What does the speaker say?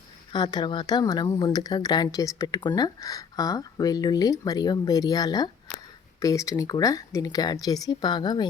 ఆ తర్వాత మనం ముందుగా గ్రైండ్ చేసి పెట్టుకున్న ఆ వెల్లుల్లి మరియు మిరియాల పేస్ట్ని కూడా దీనికి యాడ్ చేసి బాగా.